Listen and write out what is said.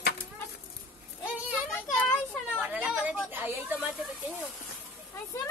Encima que hay zanahoria. Guarda la paletita. Ahí hay tomate pequeño. Encima.